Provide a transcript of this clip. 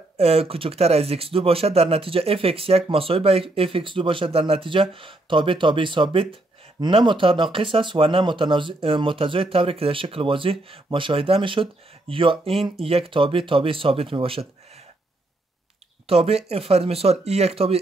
کوچکتر از x2 باشد، در نتیجه fx1 مساوی به fx2 باشد، در نتیجه تابع تابع ثابت نه متناقص است و نه متزاید، طوری که در شکل واضح مشاهده می‌شد، یا این یک تابع تابع ثابت می باشد. تابع فرض مثال این یک تابع.